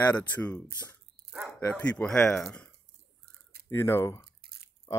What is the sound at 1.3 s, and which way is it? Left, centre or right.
Dog, centre.